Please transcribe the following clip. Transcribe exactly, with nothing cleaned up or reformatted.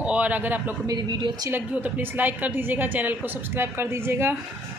और अगर आप लोग को मेरी वीडियो अच्छी लगी हो तो प्लीज़ लाइक कर दीजिएगा, चैनल को सब्सक्राइब कर दीजिएगा।